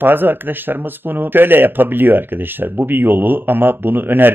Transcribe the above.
Bazı arkadaşlarımız bunu şöyle yapabiliyor arkadaşlar. Bu bir yolu ama bunu önermiyorum.